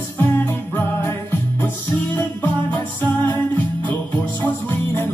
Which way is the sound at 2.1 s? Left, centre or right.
Left.